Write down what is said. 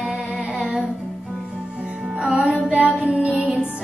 On a balcony in